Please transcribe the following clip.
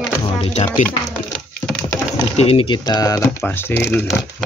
Oh, dicapit. Nanti ini kita lepasin.